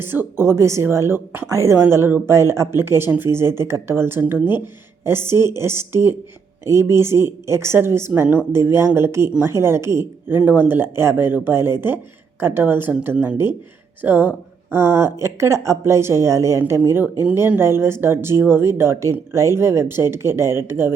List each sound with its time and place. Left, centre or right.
0.0 s speech: right
1.5 s speech: right